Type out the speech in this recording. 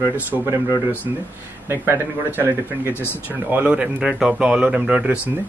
Super embroidery వస్తుంది. Neck pattern కూడా చాలా డిఫరెంట్ గా ఇచ్చేసి చూడండి. All over embroidery, top లో all over embroidery వస్తుంది.